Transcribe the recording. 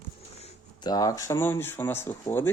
Так, шановні, що у нас виходить?